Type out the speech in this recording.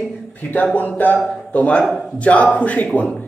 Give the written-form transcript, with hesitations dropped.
Theta কোণটা তোমার যা খুশি কোণ।